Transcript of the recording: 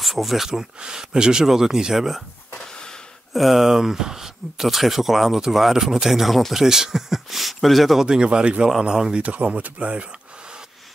Of wegdoen. Mijn zussen wilde het niet hebben. Dat geeft ook al aan dat de waarde van het een en ander is. Maar er zijn toch wel dingen waar ik wel aan hang die toch wel moeten blijven.